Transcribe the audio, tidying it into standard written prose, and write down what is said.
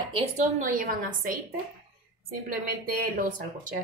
Estos no llevan aceite, simplemente los salcoché.